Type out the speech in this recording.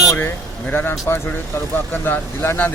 मोरे, मेरा नाम पानसोडे, तालुका कंधार, जिल्हा नांदेड.